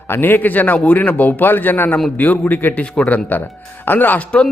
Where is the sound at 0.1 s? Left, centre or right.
Left.